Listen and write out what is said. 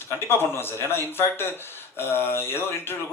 கண்டிப்பாக பண்ணுவேன் சார். ஏன்னா இன்ஃபேக்ட் ஏதோ ஒரு இன்டர்வியூ.